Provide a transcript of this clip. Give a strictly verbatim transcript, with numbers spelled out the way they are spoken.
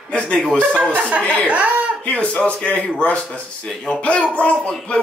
This nigga was so scared. He was so scared he rushed us and said, you don't play with grown folks, you play